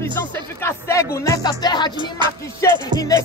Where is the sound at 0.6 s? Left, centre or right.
Centre.